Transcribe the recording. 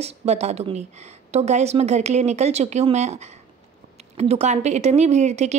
बता दूँगी। तो गाइस मैं घर के लिए निकल चुकी हूँ। मैं दुकान पे इतनी भीड़ थी कि।